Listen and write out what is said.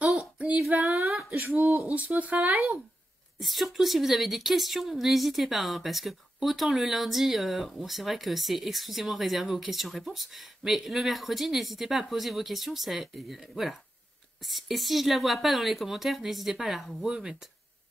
On y va, on se met au travail? Surtout si vous avez des questions, n'hésitez pas, hein, parce que autant le lundi, c'est vrai que c'est exclusivement réservé aux questions-réponses, mais le mercredi, n'hésitez pas à poser vos questions, c'est, voilà. Et si je la vois pas dans les commentaires, n'hésitez pas à la remettre.